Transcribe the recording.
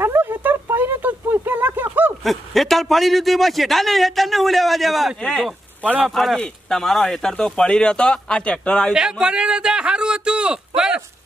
હેતર પડીને તો પેલા કે હેતર પડી રહ્યું તું, એમાં શેઠા ને હેતર ને હું લેવા દેવા? પડે પડે. તમારો હેતર તો પડી રહ્યો તો આ ટ્રેક્ટર આવ્યું. એ પડે ને તે સારું હતું.